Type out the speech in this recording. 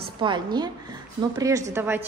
Спальни. Но прежде давайте